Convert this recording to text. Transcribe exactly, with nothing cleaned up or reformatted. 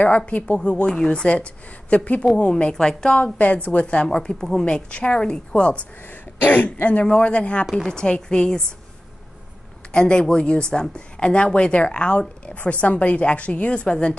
There are people who will use it. The people who make like dog beds with them, or people who make charity quilts, and they're more than happy to take these and they will use them. And that way they're out for somebody to actually use rather than